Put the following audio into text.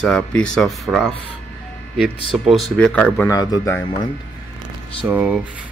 A piece of rough. It's supposed to be a carbonado diamond. So